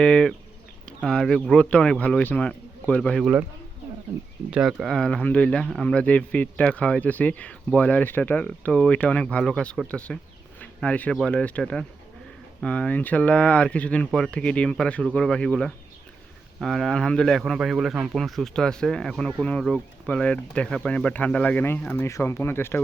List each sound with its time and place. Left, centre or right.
0.0 s speech: centre
4.5 s speech: centre
4.9 s speech: centre
16.6 s speech: centre
19.2 s speech: centre
22.0 s speech: left